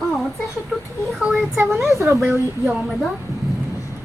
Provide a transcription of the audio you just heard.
А, оце що тут їхали, це вони зробили ями, да?